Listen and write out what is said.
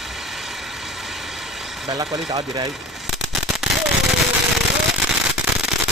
Bella qualità, direi.